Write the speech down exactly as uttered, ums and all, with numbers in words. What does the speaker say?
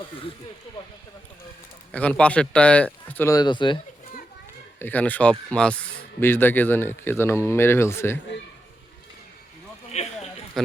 এখন পাশেরটায় চলে যাইতেছে। এখানে সব মাছ বিষ দা কে জানে কে যেন মেরে ফেলছে।